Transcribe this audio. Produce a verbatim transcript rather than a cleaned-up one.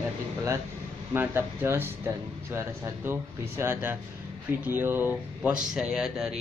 Erdin Pelat, mantap jos dan juara satu. Besok ada video post saya dari.